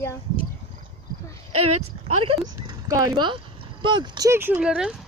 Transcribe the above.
Evet arkadaşlar galiba. Bak çek şuraları.